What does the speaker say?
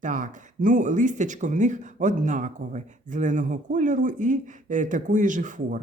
Так, ну, листячко в них однакове, зеленого кольору і такої ж форми.